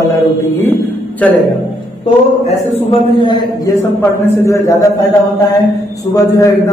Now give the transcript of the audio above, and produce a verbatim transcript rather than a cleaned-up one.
वाला रूटीन ही चलेगा। तो ऐसे सुबह में जो है ये सब पढ़ने से जो है ज्यादा फायदा होता है। सुबह जो है एकदम।